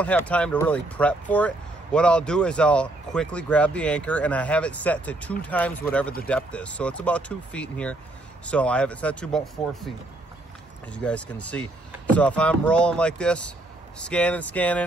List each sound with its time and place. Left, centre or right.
0.0 s speech: centre
10.9 s speech: centre